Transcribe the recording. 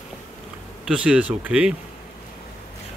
Das hier ist okay.